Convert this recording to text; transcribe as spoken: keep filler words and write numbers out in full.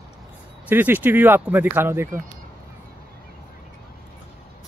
Three sixty view आपको मैं दिखा रहा हूँ, देखो।